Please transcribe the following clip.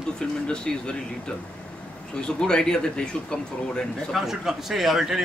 To film industry is very little. So it's a good idea that they should come forward and support. They should come. See, I will tell you.